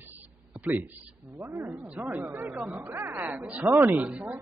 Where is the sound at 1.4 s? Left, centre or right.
Right; by 2.8 s centre.